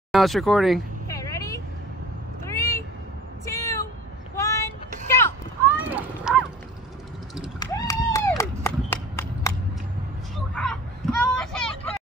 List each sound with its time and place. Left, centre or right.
0.1 s vehicle: centre
3.4 s a sound: centre
4.4 s vehicle: centre
5.8 s a sound: centre
7.6 s clapping: centre
10.5 s vehicle: centre